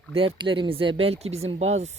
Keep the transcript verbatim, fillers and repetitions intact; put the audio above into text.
Dertlerimize, belki bizim bazı